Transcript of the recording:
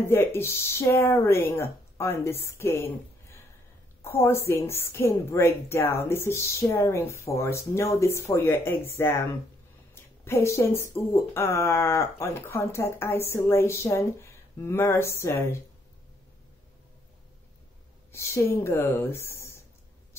There is shearing on the skin, causing skin breakdown. This is shearing force. Know this for your exam. Patients who are on contact isolation, MRSA, shingles,